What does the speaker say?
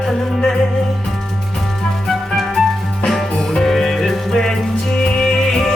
같았는데 오늘은 왠지.